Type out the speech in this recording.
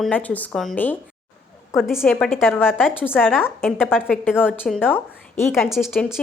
చూసుకోండి. కొద్దిసేపటి తర్వాత చూసారా ఎంత పర్ఫెక్ట్గా వచ్చిందో. ఈ కన్సిస్టెన్సీ.